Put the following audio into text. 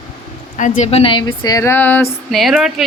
આજે બનાવ્યું છે રસ ને રોટલી.